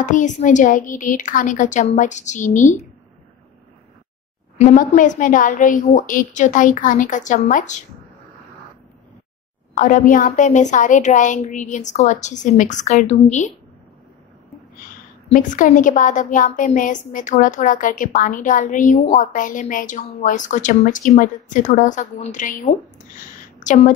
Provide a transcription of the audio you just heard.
साथ ही इसमें जाएगी 1.5 खाने का चम्मच चीनी। नमक मैं इसमें डाल रही हूँ 1/4 खाने का चम्मच। और अब यहाँ पे मैं सारे ड्राई इंग्रेडिएंट्स को अच्छे से मिक्स कर दूँगी। मिक्स करने के बाद अब यहाँ पे मैं इसमें थोड़ा थोड़ा करके पानी डाल रही हूँ और पहले मैं जो हूँ वो इसको चम्मच की मदद से थोड़ा सा गूंद रही हूँ। चम्मच।